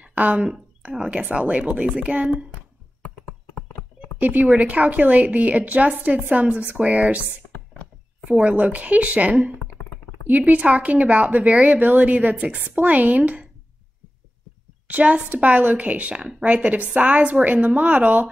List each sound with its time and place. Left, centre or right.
0.1 s a woman's voice: right
4.2 s a woman's voice: right
8.3 s a woman's voice: right
11.3 s speech: centre
11.6 s a woman's voice: right
14.9 s a woman's voice: right